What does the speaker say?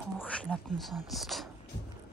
Hochschleppen sonst.